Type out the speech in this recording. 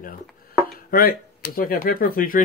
Now. All right, let's look at Pepper. Please rate.